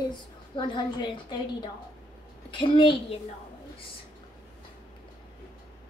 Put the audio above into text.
Is $130 Canadian dollars.